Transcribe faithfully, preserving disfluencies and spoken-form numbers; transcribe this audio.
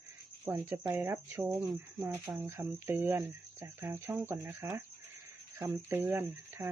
ก่อนจะไปรับชมมาฟังคำเตือนจากทางช่องก่อนนะคะ คำเตือนทาง